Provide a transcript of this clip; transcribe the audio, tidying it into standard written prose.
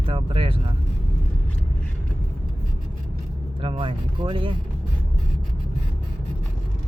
Та обережно. Трамвайні колії.